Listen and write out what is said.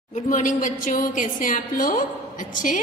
Good morning बच्चों, कैसे हैं आप लोग? अच्छे?